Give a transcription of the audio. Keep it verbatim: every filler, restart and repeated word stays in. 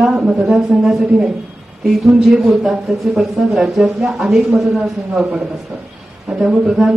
मतदारसंघासाठी नाही, ते इथून जे बोलतात त्याचे पडसाद राज्यातल्या अनेक मतदारसंघावर पडत असतात आणि त्यामुळे प्रधान.